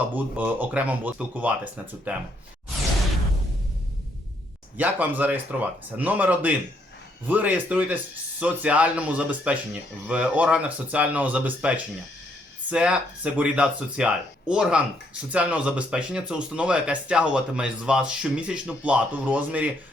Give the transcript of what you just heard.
Окремо буду спілкуватись на цю тему. Як вам зареєструватися? Номер один. Ви реєструєтесь в соціальному забезпеченні, в органах соціального забезпечення. Це Seguridad Social. Орган соціального забезпечення — це установа, яка стягуватиме з вас щомісячну плату в розмірі